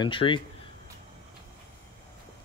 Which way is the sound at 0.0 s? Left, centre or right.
Centre.